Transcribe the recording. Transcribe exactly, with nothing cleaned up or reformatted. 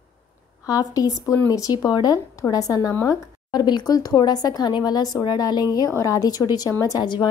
Half tea spoon मिर्ची powder, थोड़ा सा नमक और बिल्कुल थोड़ा सा खाने वाला सोडा डालेंगे और आधी छोटी चम्मच अजवाइन।